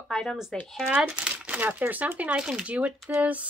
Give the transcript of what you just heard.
Items they had. Now, if there's something I can do with this,